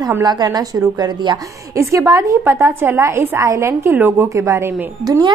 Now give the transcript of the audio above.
हमला करना शुरू कर दिया। इसके बाद ही पता चला इस आइलैंड के लोगों के बारे में। दुनिया।